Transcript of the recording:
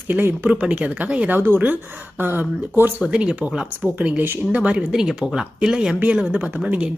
ஸ்கில்லை இம்ப்ரூவ் பண்ணிக்கிறதுக்காக ஏதாவது ஒரு கோர்ஸ் வந்து நீங்கள் போகலாம். ஸ்போக்கன் இங்கிலீஷ் இந்த மாதிரி வந்து நீங்கள் போகலாம். இல்லை எம்பிஏல வந்து பார்த்தோம்னா நீங்கள்